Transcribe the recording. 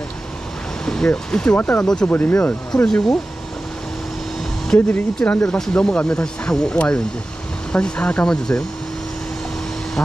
이게 입질 왔다가 놓쳐버리면 풀어지고, 걔들이 입질 한 대로 다시 넘어가면 다시 싹 와요. 이제 다시 싹 감아주세요.